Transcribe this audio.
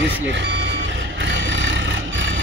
20 litre.